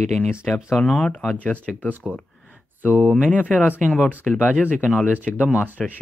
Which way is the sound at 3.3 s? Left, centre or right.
Left.